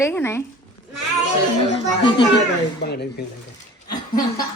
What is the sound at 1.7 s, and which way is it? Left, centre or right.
Speech, centre.